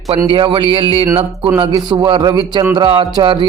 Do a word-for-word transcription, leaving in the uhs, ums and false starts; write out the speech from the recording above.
ಪಂದ್ಯಾವಳಿಯಲ್ಲಿ ನಕ್ಕು ನಗಿಸುವ ರವಿಚಂದ್ರ ಆಚಾರ್ಯ.